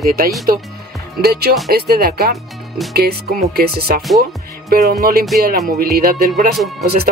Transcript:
Detallito. De hecho, este de acá, que es como que se zafó, pero no le impide la movilidad del brazo. O sea, está